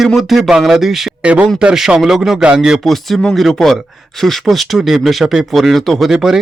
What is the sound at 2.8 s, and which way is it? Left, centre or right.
Speech, centre.